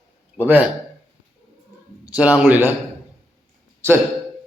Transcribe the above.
बाब्या, चल आंघोळीला चल.